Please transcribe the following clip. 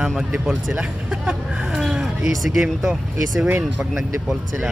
Mag-default sila. Easy game to. Easy win pag nag-default sila.